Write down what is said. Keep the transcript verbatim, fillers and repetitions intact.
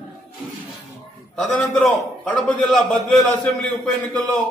తదనంతరం కడప జిల్లా బద్వేలు అసెంబ్లీ ఉప ఎన్నికల్లో.